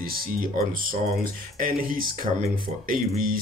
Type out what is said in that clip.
See on songs, and he's coming for Aries.